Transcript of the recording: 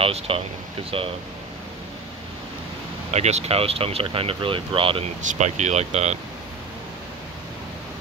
Cow's tongue, because I guess cows' tongues are kind of really broad and spiky like that.